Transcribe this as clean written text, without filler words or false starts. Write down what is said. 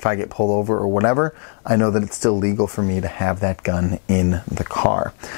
If I get pulled over or whatever, I know that it's still legal for me to have that gun in the car.